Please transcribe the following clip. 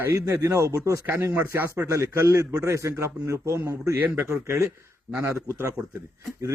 5ನೇ ದಿನ ಹೋಗ್ಬಿಟ್ಟು ಸ್ಕ್ಯಾನಿಂಗ್ ಮಾಡಿಸಿ ಹಾಸ್ಪಿಟ್ಲಲ್ಲಿ ಕಲ್ಲಿದ್ಬಿಟ್ರೆ ಶಂಕರಪ್ಪ ನೀವು ಫೋನ್ ಮಾಡ್ಬಿಟ್ಟು ಏನ್ ಬೇಕಾದ್ರೂ ಕೇಳಿ, ನಾನು ಅದಕ್ಕೆ ಉತ್ತರ ಕೊಡ್ತೀನಿ.